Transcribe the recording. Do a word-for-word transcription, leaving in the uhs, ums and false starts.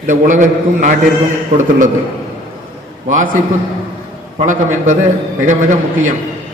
இந்த உலகிற்கும் நாட்டிற்கும் கொடுத்துள்ளது. வாசிப்பு பழக்கம் என்பது மிக மிக முக்கியம்.